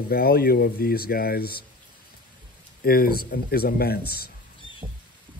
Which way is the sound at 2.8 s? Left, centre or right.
Left.